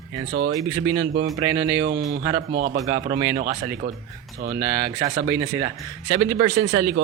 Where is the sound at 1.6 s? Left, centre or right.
Right.